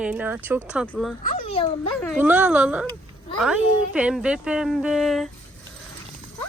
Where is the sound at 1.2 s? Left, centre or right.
Centre.